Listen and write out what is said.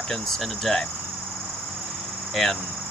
Seconds in a day. And